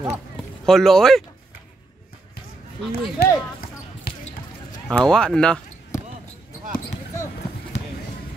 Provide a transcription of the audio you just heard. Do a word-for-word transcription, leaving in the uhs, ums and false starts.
Holo oy. Hawa na.